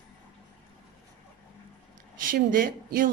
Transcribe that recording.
Şimdi yıl.